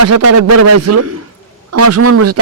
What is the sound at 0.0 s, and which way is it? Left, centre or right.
A man's voice, right.